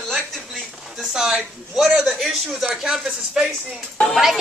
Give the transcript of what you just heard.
Collectively decide what are the issues our campus is facing.